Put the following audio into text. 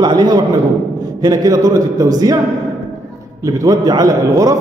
عليها وإحنا جوه. هنا كده طرقه التوزيع اللي بتودي على الغرف.